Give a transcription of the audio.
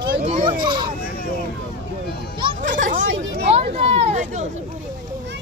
Ajde!